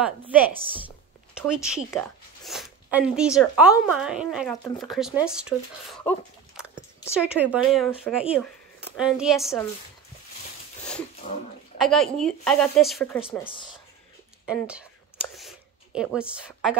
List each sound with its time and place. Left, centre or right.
0.0 s a woman's voice: centre
11.8 s a woman's voice: centre
14.4 s a sound: centre